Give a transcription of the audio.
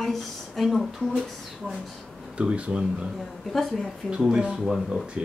Twice, I know, 2 weeks once. 2 weeks once, huh? Yeah, because we have filter. 2 weeks once, okay.